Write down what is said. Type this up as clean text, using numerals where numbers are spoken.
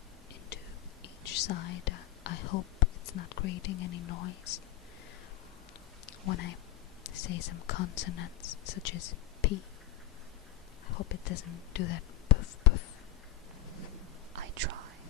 Into each side. I hope it's not creating any noise when I say some consonants such as P. I hope it doesn't do that poof poof. I try.